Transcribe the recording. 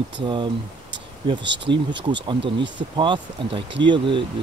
We have a stream which goes underneath the path, and I clear the